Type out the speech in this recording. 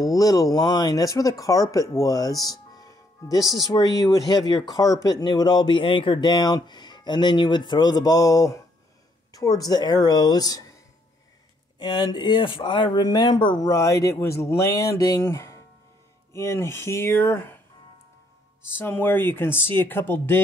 Little line. That's where the carpet was. This is where you would have your carpet and it would all be anchored down, and then you would throw the ball towards the arrows. And if I remember right, it was landing in here somewhere. You can see a couple